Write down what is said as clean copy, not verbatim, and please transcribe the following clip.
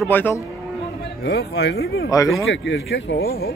Baytal? Yok, aygır mı? Aygır mı? Erkek, erkek, o.